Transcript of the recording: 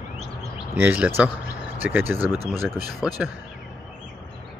Nieźle, co? Czekajcie, zrobię tu może jakoś w focie?